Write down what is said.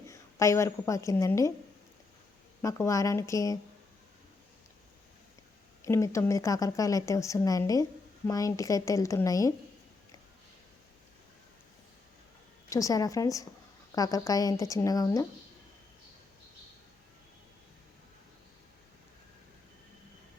పై వరకు పాకిందండి. మాకు వారానికి 8-9 కాకరకాయలు అయితే వస్తున్నాయండి. మా ఇంటికి అయితే వెళ్తున్నాయి. చూసారా ఫ్రెండ్స్, కాకరకాయ ఎంత చిన్నగా ఉందో.